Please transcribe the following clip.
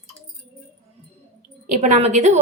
இப்போ நமக்கு இது.